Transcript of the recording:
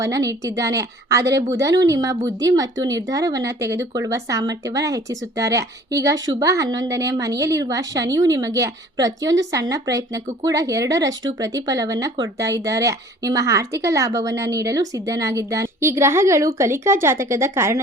ನೀಡ್ತಿದ್ದಾನೆ. ಆದರೆ ಬುಧನು ನಿಮ್ಮ ಬುದ್ಧಿ ಮತ್ತು ನಿರ್ಧಾರವನ್ನು ತೆಗೆದುಕೊಳ್ಳುವ ಸಾಮರ್ಥ್ಯವನ್ನು ಹೆಚ್ಚಿಸುತ್ತಾರೆ. ಈಗ ಶುಭ 11ನೇ ಮನೆಯಲ್ಲಿರುವ ಶನಿಯು ನಿಮಗೆ ಪ್ರತಿಯೊಂದು ಸಣ್ಣ ಪ್ರಯತ್ನಕ್ಕೂ ಕೂಡ ಎರಡರಷ್ಟು ಪ್ರತಿಫಲವನ್ನು ಕೊಡ್ತಾ ಇದ್ದಾರೆ. ನಿಮ್ಮ ಆರ್ಥಿಕ ಲಾಭವನ್ನು ನೀಡಲು ಸಿದ್ಧನಾಗಿದ್ದಾನೆ. ಈ ಗ್ರಹಗಳು ಕಲಿಕಾ ಜಾತಕದ ಕಾರಣ.